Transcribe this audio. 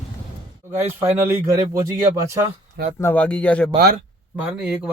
તો guys, finally ઘરે પહોંચી ગયા પાછા. રાતના વાગી ગયા છે 12, 12 ને 1.